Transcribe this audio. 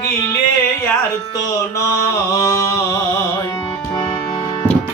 লাগিলে আর তো নয়।